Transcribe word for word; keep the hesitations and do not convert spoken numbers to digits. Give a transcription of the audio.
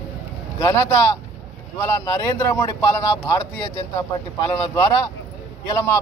ఘనత ఇవాళ నరేంద్ర మోడీ పాలన, భారతీయ జనతా పార్టీ పాలన ద్వారా ఇలా మా.